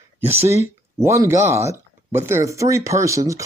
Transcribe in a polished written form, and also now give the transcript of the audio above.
You see, one God, but there are three persons.